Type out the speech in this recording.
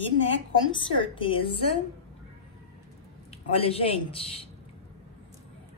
Né? Com certeza. Olha, gente.